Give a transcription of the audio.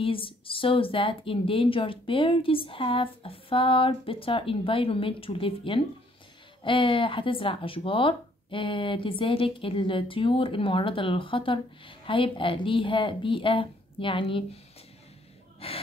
So that endangered birds have a far better environment to live in. هتزرع أشجار، لذلك الطيور المعرضة للخطر هيبقى ليها بيئة يعني.